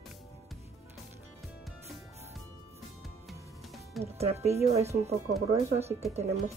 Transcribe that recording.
El trapillo es un poco grueso, así que tenemos